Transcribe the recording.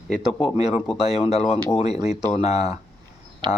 Ito po, meron po tayong dalawang uri rito na.